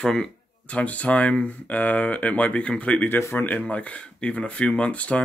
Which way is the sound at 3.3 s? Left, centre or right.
Left.